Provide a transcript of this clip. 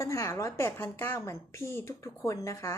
ปัญหา108,900เหมือนพี่ทุกๆคนนะคะ